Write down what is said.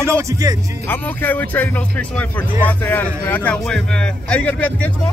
You know what you're getting, G. I'm okay with trading those picks away for Davante Adams, man. I can't wait, man. Are you going to be at the game tomorrow?